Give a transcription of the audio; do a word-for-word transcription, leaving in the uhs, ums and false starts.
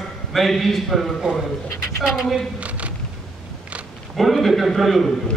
найбільш перевиконується? Саме липень. Бо люди контролюють.